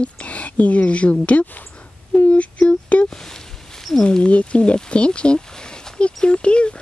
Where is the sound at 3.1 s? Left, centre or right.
Centre.